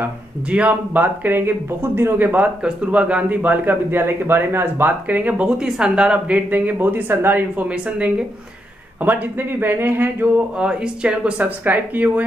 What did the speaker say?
जी हाँ, हम बात करेंगे बहुत दिनों के बाद कस्तूरबा गांधी बालिका विद्यालय के बारे में आज बात करेंगे। बहुत ही शानदार अपडेट देंगे, बहुत ही शानदार इन्फॉर्मेशन देंगे। हमारे जितने भी बहनें हैं जो इस चैनल को सब्सक्राइब किए हुए।